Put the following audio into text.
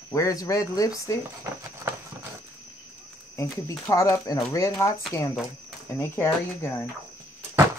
Wears red lipstick and could be caught up in a red hot scandal, and they carry a gun.